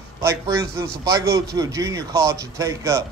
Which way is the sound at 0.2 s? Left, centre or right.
Centre.